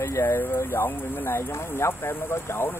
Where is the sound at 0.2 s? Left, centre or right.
Left.